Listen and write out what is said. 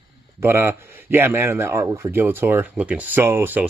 But yeah, man, and that artwork for Gillator looking so, so